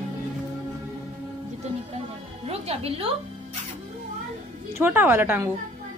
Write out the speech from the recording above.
ये तो निकल जाएगा। रुक जा बिल्लू। छोटा वाला टांगो।